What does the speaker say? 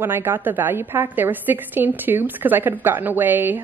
When I got the Valupak, there were 16 tubes because I could have gotten away